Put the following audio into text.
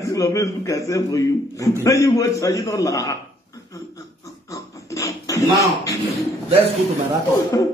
On Facebook I send for you. Okay. When you watch, you don't laugh. Now, let's go to my wrap up.